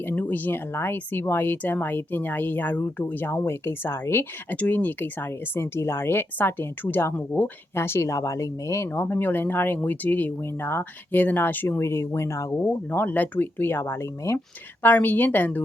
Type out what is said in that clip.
အနုအရင်အလိုက်စီးပွားရေးကျန်းမာရေးပညာရေးရာထူးတို့အရောင်းအဝယ်ကိစ္စတွေအကြွေးအမြီကိစ္စတွေအဆင်ပြေလာတဲ့စတင်ထူးခြားမှုကိုရရှိလာပါလိမ့်မယ်နော်။မမျှော်လင့်ထားတဲ့ငွေကြေးတွေဝင်တာရတနာရွှေငွေတွေဝင်တာကိုနော်လက်တွေ့တွေ့ရပါလိမ့်မယ်။ပါရမီရင့်တန်သူ။